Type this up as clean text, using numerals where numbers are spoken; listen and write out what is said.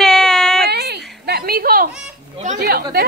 Next. Wait, that mijo.